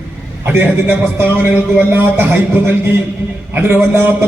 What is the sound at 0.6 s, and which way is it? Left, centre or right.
A man's voice, right.